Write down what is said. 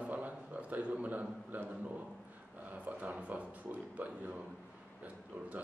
Falani, faafetai foi mo le avanoa. Faatalofa atu foi i le paia o le.